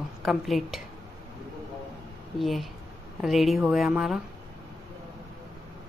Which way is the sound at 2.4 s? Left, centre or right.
Centre.